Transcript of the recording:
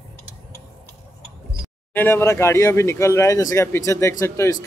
हमारा गाड़ी अभी निकल रहा है, जैसे कि आप पीछे देख सकते हो। इसका।